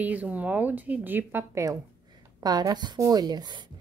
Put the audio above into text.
Fiz um molde de papel para as folhas.